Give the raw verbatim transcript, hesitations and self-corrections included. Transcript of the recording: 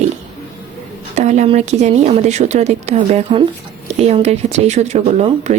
তাহলে আমরা কি জানি? আমাদের সূত্র দেখতে হবে এখন। এই অঙ্কের ক্ষেত্রে এই সূত্রগুলো।